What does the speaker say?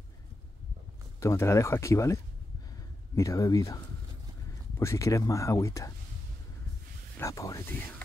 Toma, te la dejo aquí, ¿vale? Mira, bebido. Por si quieres más agüita. La pobre tía.